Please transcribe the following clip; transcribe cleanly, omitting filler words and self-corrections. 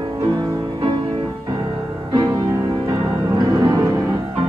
(no speech)